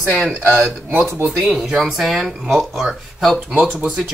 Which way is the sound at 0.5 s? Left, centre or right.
Centre.